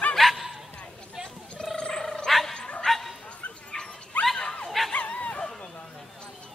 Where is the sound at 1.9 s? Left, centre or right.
Centre.